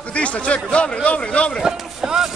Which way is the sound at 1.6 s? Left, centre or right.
Centre.